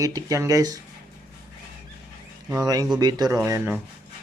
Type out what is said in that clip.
Itik yan guys. Mga ka-incubator, oh, ayan oh.